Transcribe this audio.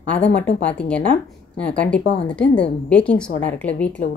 அதை மட்டும் பார்த்திங்கன்னா கண்டிப்பாக வந்துட்டு இந்த பேக்கிங் சோடா இருக்குல்ல, வீட்டில்.